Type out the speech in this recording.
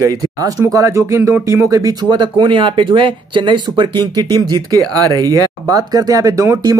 गई थी। लास्ट मुकाबला जो कि इन दोनों टीमों के बीच हुआ था, कौन यहाँ पे जो है चेन्नई सुपर किंग की टीम जीत के आ रही है। बात करते हैं यहाँ पे दोनों टीमों।